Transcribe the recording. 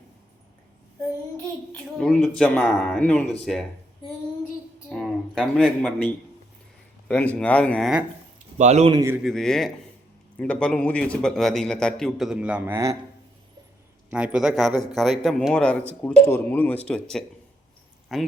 விழுந்துருச்சாம்மா? என்ன விழுந்துருச்சு? ம், கம்மியாக இருக்க மாட்டேன் நீ. ஃப்ரெண்ட்ஸ், இங்க பாருங்க, பலூன் இங்கே இருக்குது. இந்த பலூன் ஊதி வச்சு பார்த்தீங்களா, தட்டி விட்டதும் இல்லாமல் நான் இப்போ தான் கரெக்டாக மோர் அரைச்சி குடிச்சிட்டு ஒரு முழுங்கு வச்சுட்டு வச்சேன். அங்கே.